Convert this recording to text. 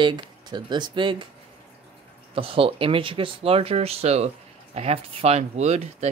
Big to this big, the whole image gets larger, so I have to find wood that